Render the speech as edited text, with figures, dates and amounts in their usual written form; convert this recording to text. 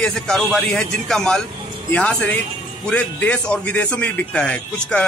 ऐसे कारोबारी हैं जिनका माल यहाँ से नहीं पूरे देश और विदेशों में भी बिकता है। कुछ